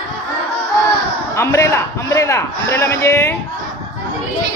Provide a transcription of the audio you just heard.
Umbrella, umbrella, umbrella म्हणजे?